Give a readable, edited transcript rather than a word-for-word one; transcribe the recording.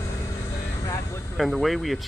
And the way we achieve